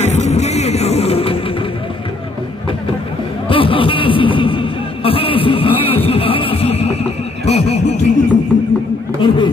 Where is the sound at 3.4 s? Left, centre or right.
Left.